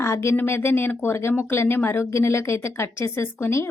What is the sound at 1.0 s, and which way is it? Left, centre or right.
Speech, left.